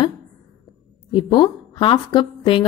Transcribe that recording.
இப்போது half cup தேங்காய்.